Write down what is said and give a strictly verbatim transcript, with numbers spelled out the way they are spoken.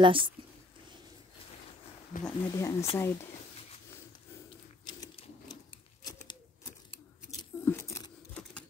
Last. Wala na diha nga side.